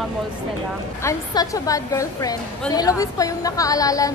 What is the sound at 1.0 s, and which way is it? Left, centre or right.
A woman's voice, centre.